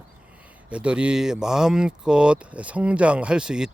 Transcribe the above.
애들이 마음껏 성장할 수.